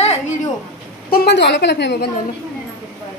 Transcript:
Video. तुम बंधवा लो पहले, फिर मैं बंधवा लूँ।